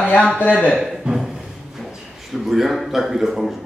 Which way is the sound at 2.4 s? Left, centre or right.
Centre.